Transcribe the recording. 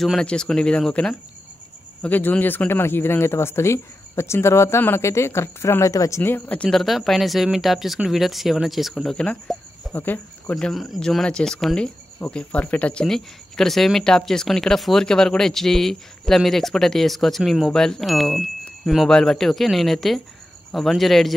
Zoom అనేది చేసుకోండి ఈ విధంగా, ఓకేనా. ఓకే, జూమ్ చేసుకుంటే మనకి ఈ విధంగా అయితే వస్తుంది. వచ్చిన తర్వాత మనకైతే కరెక్ట్ ఫ్రేమ్లో అయితే వచ్చింది. వచ్చిన తర్వాత పైన సేవ్ మీ ట్యాప్ చేసుకుని వీడియో అయితే సేవ్ అనేది చేసుకోండి, ఓకేనా. ఓకే, కొంచెం జూమ్ అనేది చేసుకోండి. ఓకే, పర్ఫెక్ట్ వచ్చింది. ఇక్కడ సేవ్ మీ ట్యాప్ చేసుకొని ఇక్కడ 4K వరకు కూడా HD ఇలా మీరు ఎక్స్పోర్ట్ అయితే చేసుకోవచ్చు మీ మొబైల్ బట్టి. ఓకే, నేనైతే 1080.